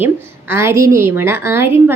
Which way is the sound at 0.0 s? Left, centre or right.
Centre.